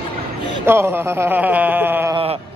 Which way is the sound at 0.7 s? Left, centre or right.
Centre.